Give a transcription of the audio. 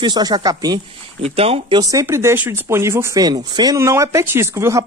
Difícil achar capim. Então, eu sempre deixo disponível feno. Feno não é petisco, viu, rapaziada?